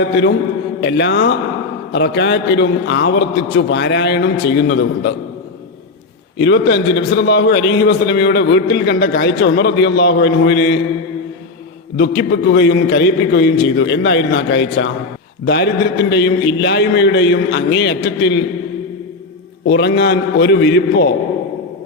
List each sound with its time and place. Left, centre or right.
0.1 s a man's voice: left
6.4 s a man's voice: left
11.9 s a man's voice: left
19.6 s a man's voice: left